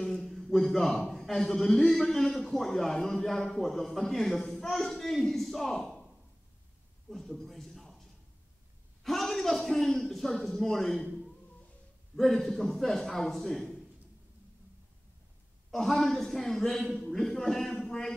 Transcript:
With God. As the believer entered the courtyard, known as the outer court, again, the first thing he saw was the brazen altar. How many of us came to church this morning ready to confess our sin? Or how many just came ready to lift your hands and praise